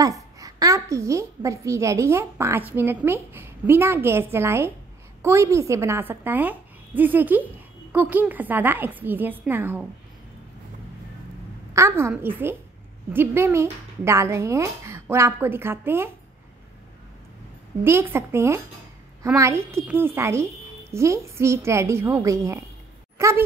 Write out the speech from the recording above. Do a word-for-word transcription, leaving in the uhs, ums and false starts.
बस आपकी ये बर्फ़ी रेडी है। पाँच मिनट में बिना गैस जलाए कोई भी इसे बना सकता है, जिसे कि कुकिंग का ज़्यादा एक्सपीरियंस ना हो। अब हम इसे डिब्बे में डाल रहे हैं और आपको दिखाते हैं। देख सकते हैं हमारी कितनी सारी ये स्वीट रेडी हो गई है। कभी।